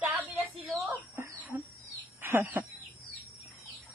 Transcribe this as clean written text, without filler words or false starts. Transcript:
Sabi na silo.